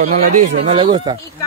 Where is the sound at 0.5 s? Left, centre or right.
Right.